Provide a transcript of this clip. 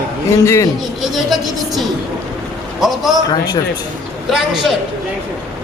Engine. এই যে এটা কি দিচ্ছি বলো তো? ক্র্যাঙ্কশ্যাফট। ক্র্যাঙ্কশ্যাফট।